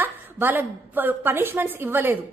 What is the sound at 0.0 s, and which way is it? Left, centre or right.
A woman's voice, right.